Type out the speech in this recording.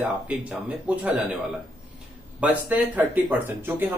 आपके एग्जाम में पूछा जाने वाला है। बचते हैं 30%, चूंकि हम।